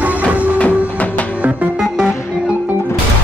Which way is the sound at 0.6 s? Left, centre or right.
Left.